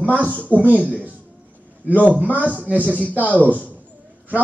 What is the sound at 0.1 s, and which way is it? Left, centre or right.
Speech, right.